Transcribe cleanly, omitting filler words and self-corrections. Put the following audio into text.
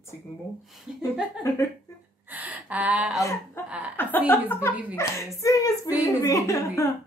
Seeing is believing. Seeing is believing.